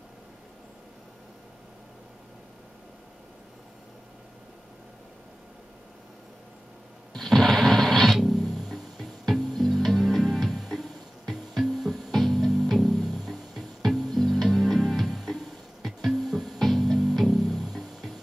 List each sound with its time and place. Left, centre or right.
7.2 s music: centre